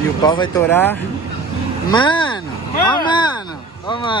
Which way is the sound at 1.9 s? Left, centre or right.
Centre.